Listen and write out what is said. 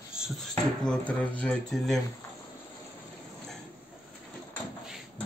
С теплоотражателем.